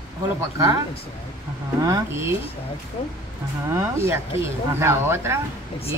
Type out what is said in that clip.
Solo para acá. Exacto. Ajá. Aquí. Exacto. Ajá. Y aquí. Ajá. La otra. Aquí.